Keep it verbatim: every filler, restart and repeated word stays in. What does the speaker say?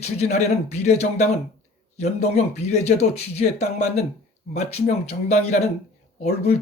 추진하려는 비례정당은 연동형 비례제도 취지에 딱 맞는 맞춤형 정당이라는 얼굴.